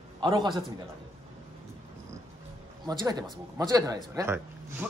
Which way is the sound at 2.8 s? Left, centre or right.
Centre.